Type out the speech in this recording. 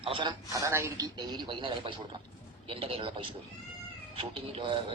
അവസാനം കഥാനായികയ്ക്ക് ഡെയിലി വൈകുന്നേരമായി പൈസ കൊടുക്കണം. എന്റെ കയ്യിലുള്ള പൈസ തീർന്നു. ഷൂട്ടിങ്.